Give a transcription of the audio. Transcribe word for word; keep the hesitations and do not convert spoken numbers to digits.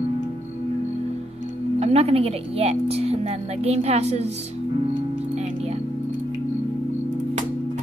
I'm not gonna get it yet. And then the game passes, and yeah.